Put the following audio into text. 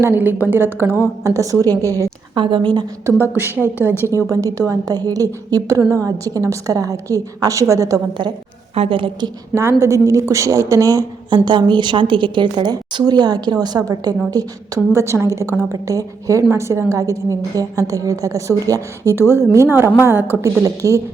ನಾನು ಇಲ್ಲಿಗೆ ಬಂದಿರೋದು ಕಣೋ ಅಂತ ಸೂರ್ಯಂಗೆ ಹೇಳಿ. ಆಗ ಮೀನಾ, ತುಂಬ ಖುಷಿ ಆಯಿತು ಅಜ್ಜಿ ನೀವು ಬಂದಿದ್ದು ಅಂತ ಹೇಳಿ ಇಬ್ಬರೂ ಅಜ್ಜಿಗೆ ನಮಸ್ಕಾರ ಹಾಕಿ ಆಶೀರ್ವಾದ ತೊಗೊತಾರೆ. ಆಗ ಲಕ್ಕಿ, ನಾನು ಬಂದಿದ್ದೀನಿ ಖುಷಿ ಆಯ್ತಾನೆ ಅಂತ ಶಾಂತಿಗೆ ಕೇಳ್ತಾಳೆ. ಸೂರ್ಯ ಹಾಕಿರೋ ಹೊಸ ಬಟ್ಟೆ ನೋಡಿ, ತುಂಬ ಚೆನ್ನಾಗಿದೆ ಕಣೋ ಬಟ್ಟೆ, ಹೇಳಿ ಮಾಡಿಸಿದಂಗೆ ಆಗಿದೆ ನಿನಗೆ ಅಂತ ಹೇಳಿದಾಗ ಸೂರ್ಯ, ಇದು ಮೀನಾ ಅವ್ರ ಅಮ್ಮ ಕೊಟ್ಟಿದ್ದು ಲಕ್ಕಿ.